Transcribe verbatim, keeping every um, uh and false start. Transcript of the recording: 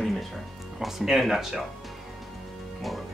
Mishra. Awesome. In a nutshell. More.